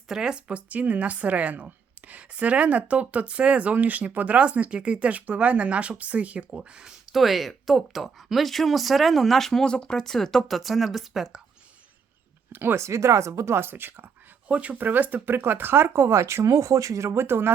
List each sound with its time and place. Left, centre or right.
0.1 s speech: centre
7.1 s speech: centre
12.5 s speech: right
12.8 s speech: right
13.6 s speech: right
14.4 s speech: right
14.8 s speech: right